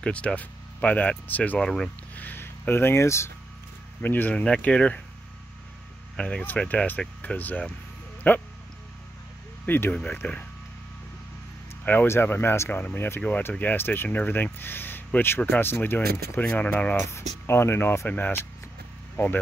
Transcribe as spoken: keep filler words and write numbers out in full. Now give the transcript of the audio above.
Good stuff. Buy that. Saves a lot of room. Other thing is, I've been using a neck gaiter, and I think it's fantastic because, um, oh, what are you doing back there? I always have my mask on, and when you have to go out to the gas station and everything, which we're constantly doing, putting on and on and off, on and off a mask all day.